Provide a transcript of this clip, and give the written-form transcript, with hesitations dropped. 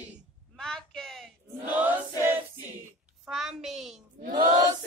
Market. No safety. Farming. No.